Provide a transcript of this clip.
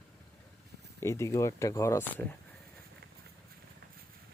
এইদিকেও একটা ঘর আছে।